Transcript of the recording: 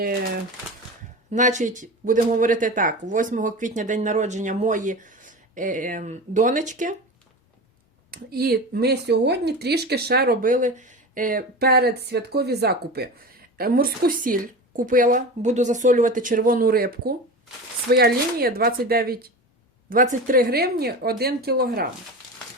Значить, будемо говорити так: 8 квітня день народження мої донечки. І ми сьогодні трішки ще робили передсвяткові закупи. Морську сіль купила, буду засолювати червону рибку. Своя лінія 29, 23 гривні 1 кілограм.